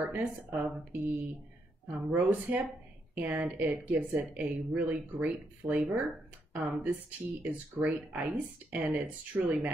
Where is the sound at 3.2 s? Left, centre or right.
Right.